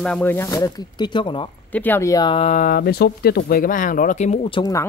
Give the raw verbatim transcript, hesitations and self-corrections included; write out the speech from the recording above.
ba mươi nhá. Đấy là kích thước của nó. Tiếp theo thì uh, bên shop tiếp tục về cái mã hàng đó là cái mũ chống nắng.